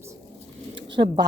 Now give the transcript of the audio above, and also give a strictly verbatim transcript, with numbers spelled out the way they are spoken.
সে।